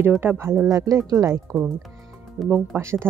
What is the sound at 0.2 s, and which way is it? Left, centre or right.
Speech, right.